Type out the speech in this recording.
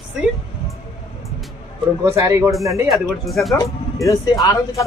ఇప్పుడు ఇంకో శారీ కూడా ఉందండి, అది కూడా చూసేద్దాం. ఇది వచ్చి ఆరెంజ్ కలర్.